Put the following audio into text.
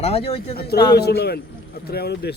അവൻ ചോദിച്ചത്. അത്ര ചോദിച്ചുള്ളവൻ, അത്രേ അവൻ ഉദ്ദേശിച്ചു.